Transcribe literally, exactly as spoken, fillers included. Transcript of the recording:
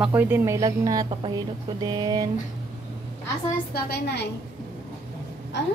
Makoy din may lagnat, papahilot ko din. Asa na si tatay, Nay? Ano?